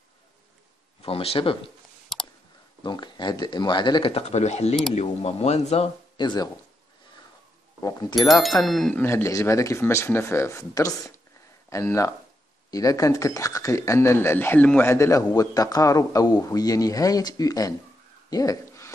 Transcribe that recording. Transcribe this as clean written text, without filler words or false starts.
مفهوم الشباب؟ Donc هاد المعادلة كتقبل حلين اللي هما moins un et zéro. Donc انطلاقا من هاد العجب هذا، كيف ما شفنا في الدرس، ان إذا كانت كتحقق ان الحل المعادلة هو التقارب أو هي نهاية U n، ياك؟